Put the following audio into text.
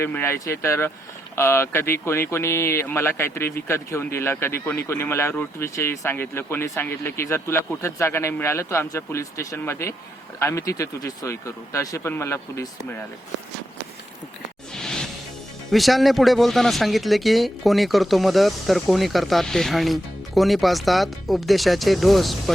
मिळायचे. तर कधी कोणी कोणी मला काहीतरी विकत घेऊन दिलं, कधी कोणी कोणी मला रूटविषयी सांगितलं, कोणी सांगितलं की जर तुला कुठंच जागा नाही मिळालं तर आमच्या पोलीस स्टेशनमध्ये आम्ही तिथे तुझी सोय करू. तर असे पण मला पोलीस मिळाले. विशालने पुढे बोलताना सांगितले की कोणी करतो मदत तर कोणी करतात टेहाणी, कोणी पाजतात उपदेशाचे डोस, पण.